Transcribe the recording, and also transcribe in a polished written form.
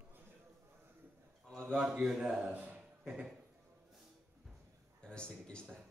Ollaan God Good Ass. Helsingistä.